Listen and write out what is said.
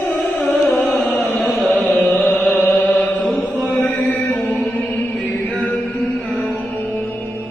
خير من النوم.